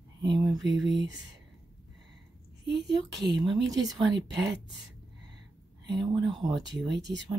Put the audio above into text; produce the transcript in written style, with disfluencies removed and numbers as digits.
Hey, my babies. It's okay. Mommy just wanted pets. I don't want to hold you. I just want